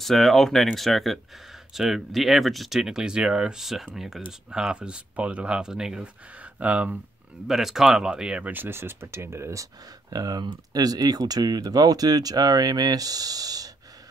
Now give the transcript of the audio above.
So alternating circuit, so the average is technically zero, so, because half is positive, half is negative. But it's kind of like the average, let's just pretend it is. Is equal to the voltage, RMS,